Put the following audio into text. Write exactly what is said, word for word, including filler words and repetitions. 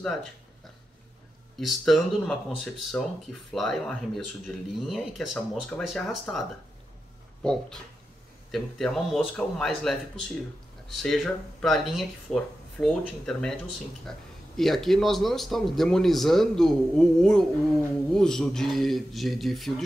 Estando numa concepção que fly é um arremesso de linha e que essa mosca vai ser arrastada. Ponto. Temos que ter uma mosca o mais leve possível, seja para a linha que for, float, intermédio ou sink. É. E aqui nós não estamos demonizando o, o uso de, de, de fio de.